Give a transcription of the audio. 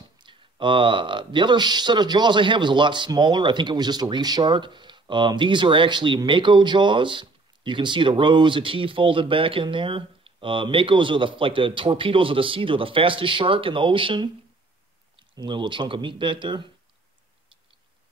The other set of jaws I have is a lot smaller. I think it was just a reef shark. These are actually Mako jaws. You can see the rows of teeth folded back in there. Makos are like the torpedoes of the sea. They're the fastest shark in the ocean. A little chunk of meat back there.